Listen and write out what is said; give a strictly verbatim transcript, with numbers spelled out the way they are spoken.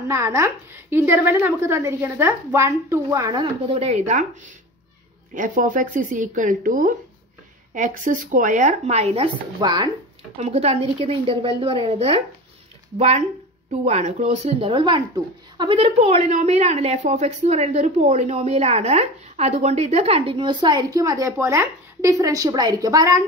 ആണ്. ഇന്റർവെൽ നമുക്ക് തന്നിരിക്കുന്നത് വൺ ടു ആണ്. നമുക്കത് ഇവിടെ എഴുതാം. F of x is equal to x square minus one. നമുക്ക് തന്നിരിക്കുന്ന ഇന്റർവെൽ എന്ന് പറയുന്നത് വൺ ടു ആണ്, closed interval one two. അപ്പൊ ഇതൊരു പോളിനോമിയൽ ആണല്ലേ? F of X എന്ന് പറയുന്നത് ഒരു പോളിനോമിയൽ ആണ്. അതുകൊണ്ട് ഇത് കണ്ടിന്യൂസ് ആയിരിക്കും, അതേപോലെ ഡിഫറൻഷ്യബിൾ ആയിരിക്കും. അപ്പൊ.